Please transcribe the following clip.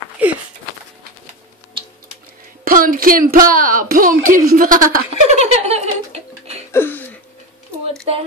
Pumpkin pie, pumpkin pie. What the